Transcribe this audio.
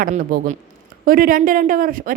കടന്നു പോകും. ഒരു 2 വർഷം.